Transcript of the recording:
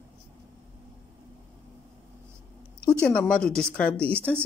Uchenna Madu described the Eastern.